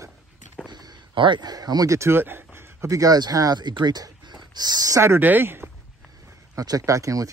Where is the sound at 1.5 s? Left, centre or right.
Right.